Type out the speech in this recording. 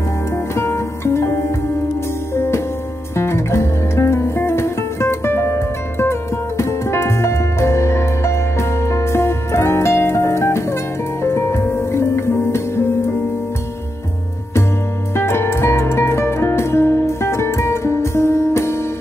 (no speech)